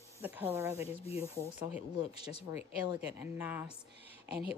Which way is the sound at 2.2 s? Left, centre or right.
Left.